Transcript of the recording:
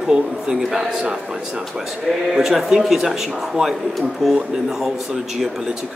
Important thing about South by Southwest, which I think is actually quite important in the whole sort of geopolitical